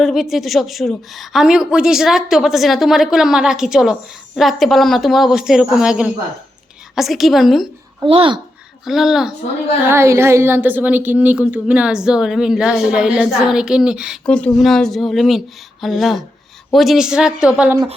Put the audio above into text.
ভিতরে তো সব শুরু। আমি ওই জিনিস রাখতেও পারতেছি না। তোমারে কইলাম মা রাখি চলো, রাখতে পারলাম না, তোমার অবস্থা এরকম হয়ে গেল। আজকে কি বার মিম? আল্লাহ আল্লাহ আল্লাহ, লা ইলাহা ইল্লা আনতা সুবহানাকা ইন্নী কুনতু মিনাজ জালিমিন, লা ইলাহা ইল্লা আনতা সুবহানাকা ইন্নী কুনতু মিনাজ জালিমিন। আল্লাহ, ওই জিনিসটা রাখতেও পারলাম না।